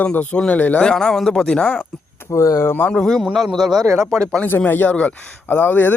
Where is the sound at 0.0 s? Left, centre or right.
Left.